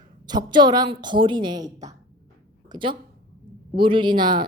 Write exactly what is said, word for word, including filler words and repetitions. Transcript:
적절한 거리 내에 있다. 그죠? 물이나.